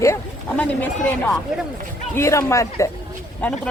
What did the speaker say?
ಅಮ್ಮ, ನಿಮ್ಮ ಹೆಸರೇನು? ಈರಮ್ಮ ಅಂತೆ. ನನಗೆ.